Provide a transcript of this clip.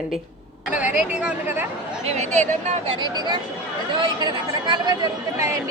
చాలా వెరైటీగా ఉంది కదా. మేమైతే ఏదన్నా వెరైటీగా ఏదో ఇక్కడ రకరకాలుగా జరుగుతున్నాయండి.